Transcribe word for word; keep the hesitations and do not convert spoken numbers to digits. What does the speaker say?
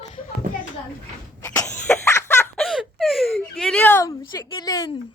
Geliyorum. Çekilin.